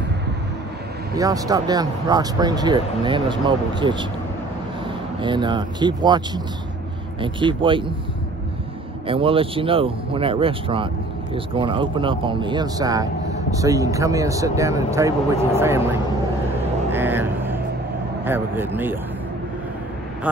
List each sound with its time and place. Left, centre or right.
1.1 s speech: centre
5.2 s speech: centre
9.0 s speech: centre
16.9 s vehicle: centre
18.2 s speech: centre